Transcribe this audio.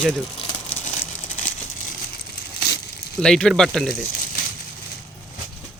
ఇది light weight బట్ట అండి ఇది.